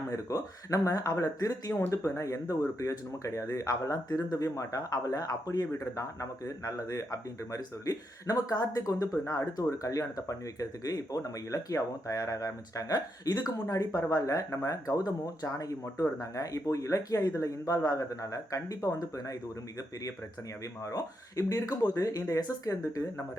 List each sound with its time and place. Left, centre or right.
0.1 s speech: left
20.8 s speech: left